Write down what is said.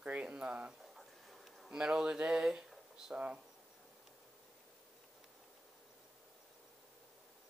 Great in the middle of the day, so.